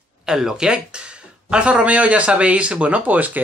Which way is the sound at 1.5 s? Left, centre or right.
Right.